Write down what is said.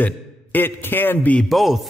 It can be both.